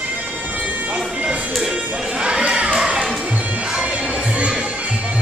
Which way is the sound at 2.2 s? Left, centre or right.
Right.